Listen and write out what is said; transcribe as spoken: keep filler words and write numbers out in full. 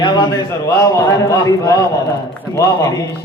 क्या बात आहे सर, वा वा वा वा वा वा वा.